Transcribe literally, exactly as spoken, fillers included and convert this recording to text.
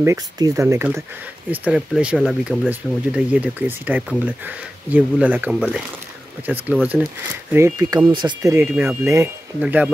Mix तीस हज़ार निकलता है। इस तरह प्लेश वाला भी कंबल इसमें मौजूद है। ये देखो इसी टाइप कंबल है, ये वूल वाला कंबल है, पचास किलो वजन है। रेट भी कम सस्ते रेट में आप लें। लड्डा।